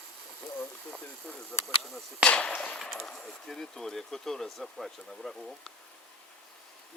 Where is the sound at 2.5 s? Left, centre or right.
Left.